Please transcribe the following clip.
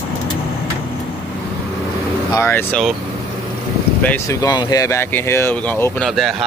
All right, so basically we're gonna head back in here. We're gonna open up that